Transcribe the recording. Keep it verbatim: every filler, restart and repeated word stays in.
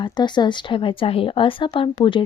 तसंच ठेवायचं आहे. असं पण पूजे.